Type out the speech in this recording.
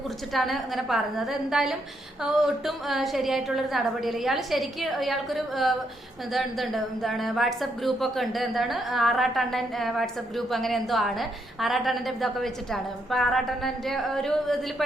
കുറിച്ചിട്ടാണ് ഇങ്ങനെ പറയുന്നത്. എന്തായാലും ഒട്ടും ശരിയായിട്ടുള്ളൊരു നടപടിയല്ല. ഇയാൾ ശരിക്ക് ഇയാൾക്കൊരു ഇതുണ്ട്, എന്താണ് വാട്സപ്പ് ഗ്രൂപ്പൊക്കെ ഉണ്ട്. എന്താണ് ആറാട്ടണ്ണൻ വാട്സപ്പ് ഗ്രൂപ്പ് അങ്ങനെ എന്തോ ആണ്. ആറാട്ടണ്ണന്റെ ഇതൊക്കെ വെച്ചിട്ടാണ്. അപ്പൊ ആറാട്ടണ്ണന്റെ ഒരു ഇതിൽ.